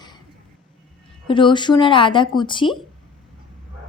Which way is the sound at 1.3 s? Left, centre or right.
Centre.